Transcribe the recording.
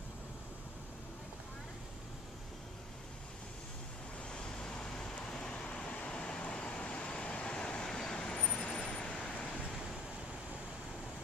(no speech)